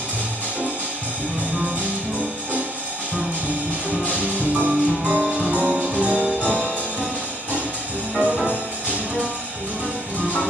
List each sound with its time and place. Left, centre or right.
4.1 s music: right
8.5 s music: right